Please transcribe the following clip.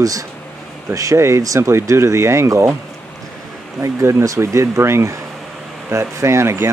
The shade simply due to the angle. Thank goodness we did bring that fan again.